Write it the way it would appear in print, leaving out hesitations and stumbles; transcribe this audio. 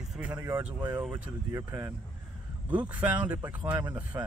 300 yards away over to the deer pen. Luke found it by climbing the fence.